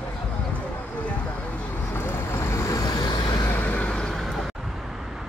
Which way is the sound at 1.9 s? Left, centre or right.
Left.